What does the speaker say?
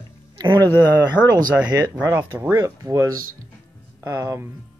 One of the hurdles I hit right off the rip was